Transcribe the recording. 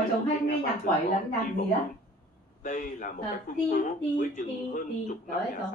Chồng hay nghe nhạc quẩy là cái nhạc gì đó? Đây là một cái phun Ti ti với chừng hơn ti ti đấy chục nóc nhà. Chồng.